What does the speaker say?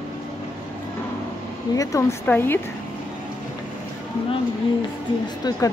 И это он стоит на въезде. Стойка.